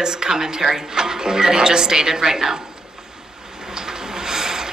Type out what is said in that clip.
His commentary that he just stated right now.